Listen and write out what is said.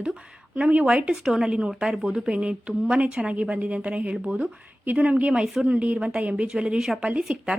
ನಮಗೆ ವೈಟ್ ಸ್ಟೋನಲ್ಲಿ ನೋಡ್ತಾ ಇರ್ಬೋದು, ಪೆಂಡೆಂಟ್ ತುಂಬಾ ಚೆನ್ನಾಗಿ ಬಂದಿದೆ ಅಂತಲೇ ಹೇಳ್ಬೋದು. ಇದು ನಮಗೆ ಮೈಸೂರಿನಲ್ಲಿ ಇರುವಂಥ MB jewellery ಶಾಪಲ್ಲಿ ಸಿಗ್ತಾ.